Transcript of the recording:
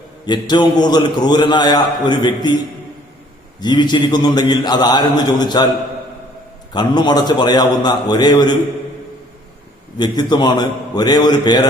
ഏറ്റവും കൂടുതൽ ക്രൂരനായ ഒരു വ്യക്തി ജീവിച്ചിരിക്കുന്നുണ്ടെങ്കിൽ അതാരെന്ന് ചോദിച്ചാൽ കണ്ണുമടച്ച് പറയാവുന്ന ഒരേ ഒരു വ്യക്തിത്വമാണ്, ഒരേ ഒരു പേരാണ്.